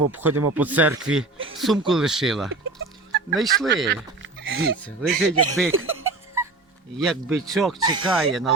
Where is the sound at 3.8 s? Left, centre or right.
Right.